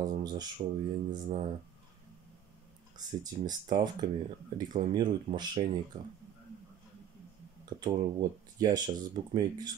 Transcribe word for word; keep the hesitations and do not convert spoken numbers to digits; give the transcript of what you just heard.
Разум зашел, я не знаю. С этими ставками рекламируют мошенников, которые вот я сейчас с букмекерскую.